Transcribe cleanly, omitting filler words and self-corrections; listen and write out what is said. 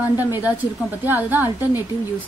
பண்டம் ஏதாச்சும் இருக்கும் பத்தியா, அதுதான் அல்டர்னேட்டிவ் யூஸ்.